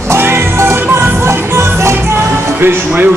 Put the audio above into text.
Vejam eu.